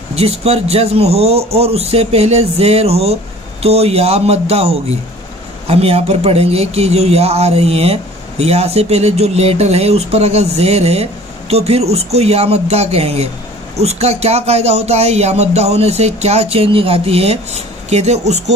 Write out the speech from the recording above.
जिस पर जज़्म हो और उससे पहले ज़ेर हो तो या मद्दा होगी। हम यहाँ पर पढ़ेंगे कि जो या आ रही हैं, या से पहले जो लेटर है उस पर अगर ज़ेर है तो फिर उसको या मद्दा कहेंगे। उसका क्या फ़ायदा होता है, या मद्दा होने से क्या चेंजिंग आती है, कहते उसको।